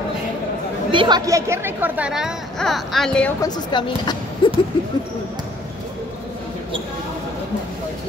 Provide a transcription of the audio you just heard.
Dijo, aquí hay que recordar a Leo con sus caminas.